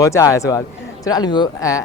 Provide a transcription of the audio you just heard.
ကြရဲဆိုတာကျွန်တော်အဲ့လိုမျိုးအဲ။